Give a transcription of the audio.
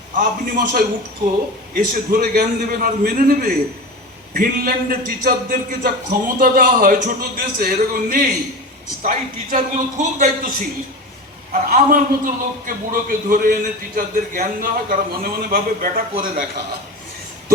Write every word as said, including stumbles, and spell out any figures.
আপনি মশাই উটকো এসে ধরে জ্ঞান দেবেন আর মেনে নেবে? ফিনল্যান্ডে টিচারদেরকে যা ক্ষমতা দেওয়া হয়, ছোট দেশে এরকম নেই। তাই টিচারগুলো খুব দায়িত্বশীল। আর আমার মতো লোককে, বুড়োকে ধরে এনে টিচারদের জ্ঞান দেওয়া হয়, তারা মনে মনে ভাবে বেটা করে দেখা।